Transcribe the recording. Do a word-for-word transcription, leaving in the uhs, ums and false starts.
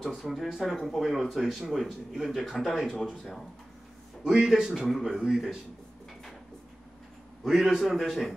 적 성질, 사내 공법인으로서의 신고인지 이건 이제 간단하게 적어주세요. 의 대신 적는 거예요. 의 대신. 의를 쓰는 대신.